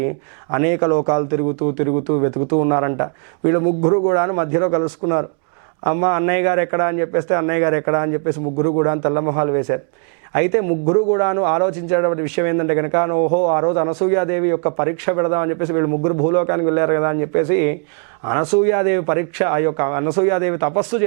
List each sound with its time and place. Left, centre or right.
0.5 s a man's voice: centre